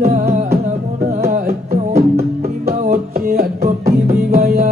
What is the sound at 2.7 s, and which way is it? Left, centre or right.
Music, right.